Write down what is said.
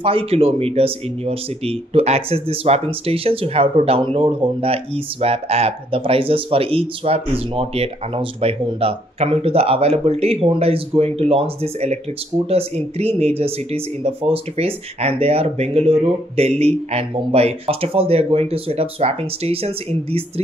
5 kilometers in your city. To access the swapping stations, you have to download Honda eSwap app. The prices for each swap is not yet announced by Honda. Coming to the availability, Honda is going to launch these electric scooters in three major cities in the first phase, and they are Bengaluru, Delhi and Mumbai. First of all, they are going to set up swapping stations in these three